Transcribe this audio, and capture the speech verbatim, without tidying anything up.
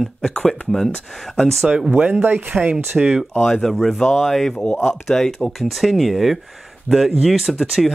equipment. And so when they came to either revive or update or continue the use of the two